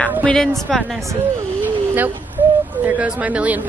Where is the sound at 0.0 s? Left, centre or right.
Centre.